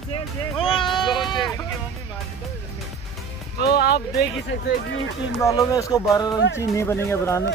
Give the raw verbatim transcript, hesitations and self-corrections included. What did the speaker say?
तो आप देख ही सकते हैं कि तीन बॉलों में इसको बारह रन ही नहीं बनेंगे बनाने।